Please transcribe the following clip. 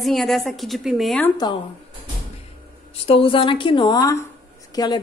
Dessa aqui de pimenta, ó. Estou usando a Knorr, que ela é